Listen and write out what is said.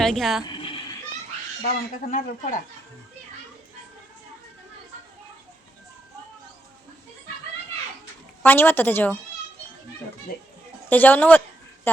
घ्या. बाबांना कसा नारळ फोडा. पाणी वाहतं त्याच्यावर, त्याच्यावर नव्हत.